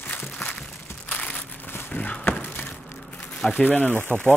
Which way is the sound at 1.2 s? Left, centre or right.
Left.